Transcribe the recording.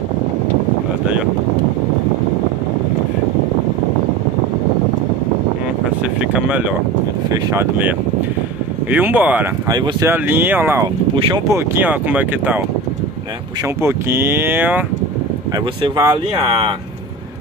Olha aí, ó. Assim fica melhor, fechado mesmo. E vambora. Aí você alinha, ó lá, ó. Puxa um pouquinho, ó, como é que tá, ó. Né? Puxa um pouquinho. Aí você vai alinhar.